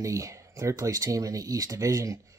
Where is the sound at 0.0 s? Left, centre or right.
Right.